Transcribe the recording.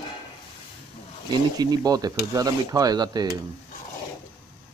اینی چینی بہت اے، فیر زیادہ مٹھا ہوئے گا تے۔